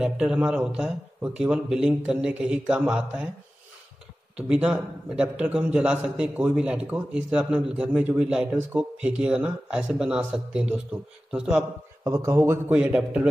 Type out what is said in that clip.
Adapter हमारा होता है वो केवल ब्लिंक करने के ही काम आता है। तो बिना अडेप्टर को हम जला सकते हैं कोई भी लाइट को। इस तरह अपने घर में जो भी लाइट है उसको फेंकिएगा ना, ऐसे बना सकते हैं दोस्तों। दोस्तों आप अब कहोगे कि कोई अडेप्टर।